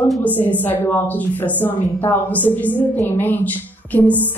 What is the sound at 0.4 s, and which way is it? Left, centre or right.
A woman's voice, left.